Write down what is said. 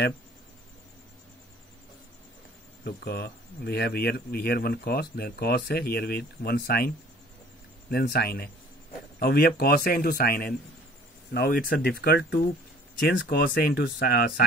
Look, we have here one cos, then cos A, here with one sine, then sin A. Now we have cos A into sin A. Now it's a difficult to change cos A into sin.